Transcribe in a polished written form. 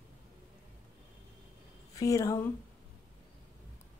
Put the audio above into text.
फिर हम।